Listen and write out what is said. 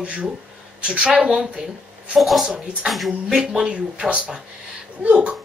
You to try one thing, focus on it, and you make money, you prosper. Look.